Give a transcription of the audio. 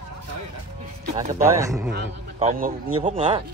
À, sắp tới còn nhiêu phút nữa?